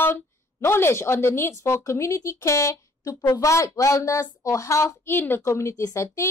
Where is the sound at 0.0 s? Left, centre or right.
Left.